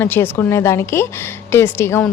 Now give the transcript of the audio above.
చేసుకునే దానికి టేస్టీగా.